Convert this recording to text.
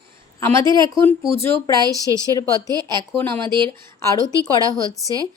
আমাদের এখন পুজো প্রায় শেষের পথে, এখন আমাদের আরতি করা হচ্ছে।